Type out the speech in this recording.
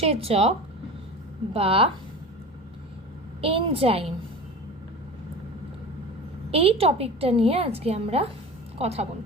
উৎসেচক বা এনজাইম, এই টপিকটা নিয়ে আজকে আমরা কথা বলব।